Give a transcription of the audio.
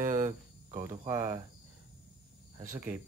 狗的话，还是给。